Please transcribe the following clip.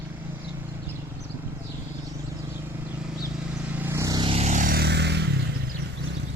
(no speech)